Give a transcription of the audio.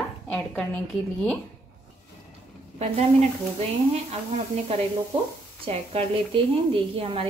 Add करने के लिए। 15 मिनट हो गए हैं। अब हम अपने करेलों को चेक कर लेते हैं। देखिए हमारे।